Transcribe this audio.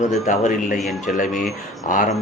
தவறில்லை என் செல்லமே.